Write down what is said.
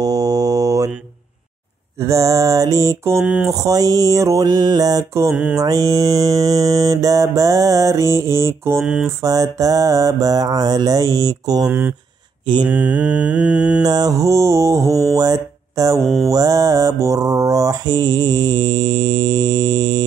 ذلكم خير لكم عند بارئكم فتاب عليكم إنه هو التواب الرحيم.